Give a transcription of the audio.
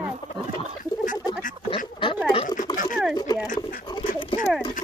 All right, take turns here. Take turns.